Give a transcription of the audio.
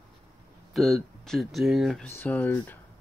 The June episode.